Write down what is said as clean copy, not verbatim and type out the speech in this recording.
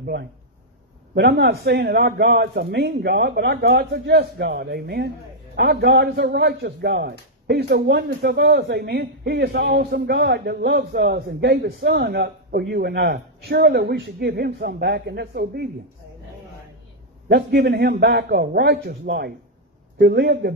Blank. But I'm not saying that our God's a mean God, but our God's a just God, amen. Our God is a righteous God. He's the oneness of us, amen. He is the awesome God that loves us and gave his son up for you and I. Surely we should give him some back, and that's obedience. That's giving him back a righteous life, to live the